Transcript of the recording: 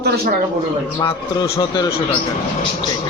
1700 টাকা পড়বে ভাই। মাত্র 1700 টাকা। ঠিক।